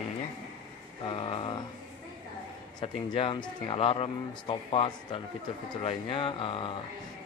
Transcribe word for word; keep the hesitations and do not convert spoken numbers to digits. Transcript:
Uh, setting jam, setting alarm, stopwatch, dan fitur-fitur lainnya. Uh,